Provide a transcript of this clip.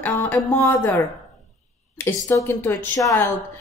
A mother is talking to a child.